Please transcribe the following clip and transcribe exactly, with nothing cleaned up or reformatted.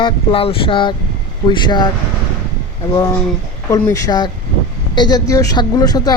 লাল শাক, পুঁই শাক এবং কলমি শাক, এই জাতীয় শাকগুলোর সাথে।